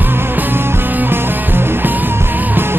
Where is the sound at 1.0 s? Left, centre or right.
Right.